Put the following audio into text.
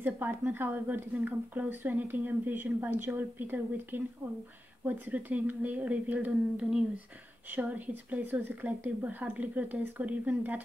His apartment, however, didn't come close to anything envisioned by Joel Peter Witkin or what's routinely revealed on the news. Sure, his place was eclectic, but hardly grotesque or even that